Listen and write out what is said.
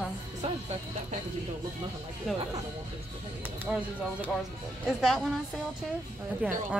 Besides the fact that that packaging don't look nothing like this. No, I kind of want this, but hey, whatever. Ours is, I was like, ours look like Is that one on sale too? Again,